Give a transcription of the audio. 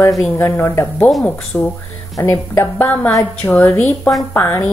રીંગણનો ડબ્બો મૂકશું અને ડબ્બામાં જરી પણ પાણી.